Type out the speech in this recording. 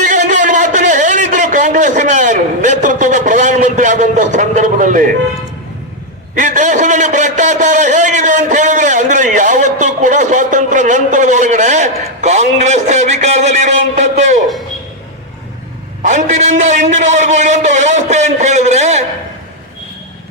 ಗಾಂಧಿ ಒಂದು ಮಾತನ್ನ ಹೇಳಿದ್ರು ಕಾಂಗ್ರೆಸ್ಸಿನ ನೇತೃತ್ವದ ಪ್ರಧಾನಮಂತ್ರಿ ಆದಂತ ಸಂದರ್ಭದಲ್ಲಿ, ಈ ದೇಶದಲ್ಲಿ ಭ್ರಷ್ಟಾಚಾರ ಹೇಗಿದೆ ಅಂತ ಹೇಳಿದ್ರೆ, ಅಂದ್ರೆ ಯಾವತ್ತೂ ಕೂಡ ಸ್ವಾತಂತ್ರ್ಯ ನಂತರದ ಒಳಗಡೆ ಕಾಂಗ್ರೆಸ್ ಅಧಿಕಾರದಲ್ಲಿ ಇರುವಂತದ್ದು. ಅಂದಿನಿಂದ ಇಂದಿನವರೆಗೂ ಇರುವಂತ ವ್ಯವಸ್ಥೆ ಅಂತ ಹೇಳಿದ್ರೆ.